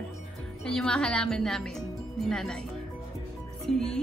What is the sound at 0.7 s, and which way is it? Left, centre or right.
A woman's voice, centre.